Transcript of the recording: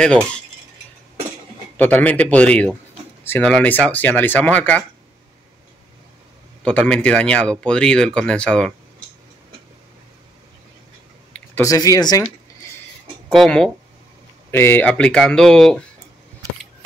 D2, totalmente podrido. Si analizamos acá, totalmente dañado, podrido el condensador. Entonces fíjense cómo aplicando